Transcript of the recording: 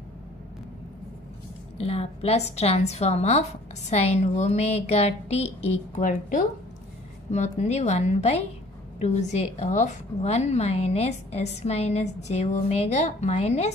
Laplace transform of sine omega t equal to ఏమవుతుంది? 1 by 2 j of 1 minus s minus j omega minus.